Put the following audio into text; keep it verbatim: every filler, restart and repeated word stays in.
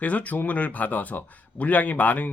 그래서 주문을 받아서 물량이 많은.